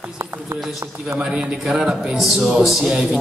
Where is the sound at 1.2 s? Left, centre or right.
Centre.